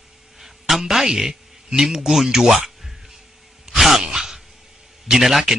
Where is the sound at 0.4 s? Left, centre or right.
Centre.